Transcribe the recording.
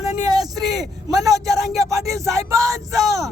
माननीय श्री मनोज जरांगे पाटील साहेबांचा.